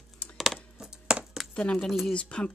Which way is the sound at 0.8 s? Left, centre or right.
Centre.